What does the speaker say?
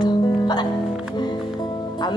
A